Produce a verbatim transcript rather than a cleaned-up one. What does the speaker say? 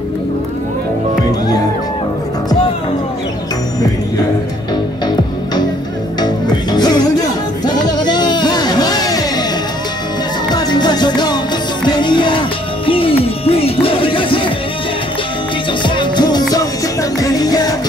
Maniac, Maniac, Maniac. 자, 가자 가자. 빠진 것처럼 Maniac, 비, 비, 여기까지. 비정상투성이 집단 Maniac.